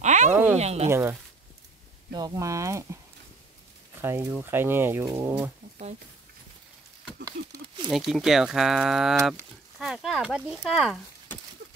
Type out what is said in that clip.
อ้าว อีหยังล่ะ อีหยังอะ ดอกไม้ ไข่อยู่ ไข่แน่อยู่ เอาไป แม่กิ่งแก้วครับ ค่ะ ค่ะ สวัสดีค่ะ